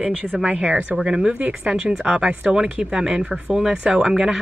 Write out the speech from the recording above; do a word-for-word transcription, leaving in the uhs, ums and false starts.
Inches of my hair. So we're gonna move the extensions up. I still wanna keep them in for fullness. So I'm gonna